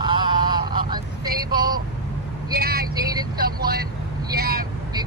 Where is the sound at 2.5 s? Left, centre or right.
Right.